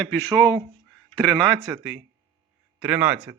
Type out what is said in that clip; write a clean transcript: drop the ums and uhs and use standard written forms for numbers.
Пішов 13-й. 13.